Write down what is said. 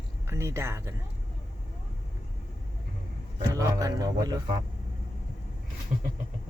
อันนี้ด่ากัน แปลว่าอะไรว่า what the fuck.